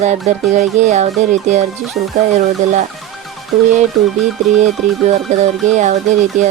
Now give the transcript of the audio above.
ಅಭ್ಯರ್ಥಿಗಳಿಗೆ ಯಾವುದೇ ರೀತಿಯ ಅರ್ಜಿ ಶುಲ್ಕ ಇರುವುದಿಲ್ಲ. 2A, 2B, 3A, 3B ವರ್ಗದವರಿಗೆ ಯಾವುದೇ ರೀತಿಯ.